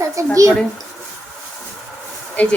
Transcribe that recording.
তারপরে এই যে।